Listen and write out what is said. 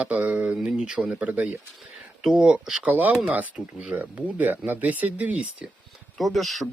нічого не передає. То шкала у нас тут вже буде на 10 200. Тобі ж.